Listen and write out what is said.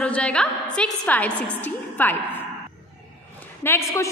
हो जाएगा 6 5 65। Next question.